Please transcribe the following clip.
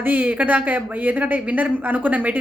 అది ఎక్కడ దాకా, ఎందుకంటే విన్నర్ అనుకున్న మెటీరియల్.